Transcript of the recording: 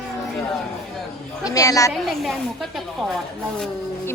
อีแม่รัด แดงๆหนูก็จะกอดเลย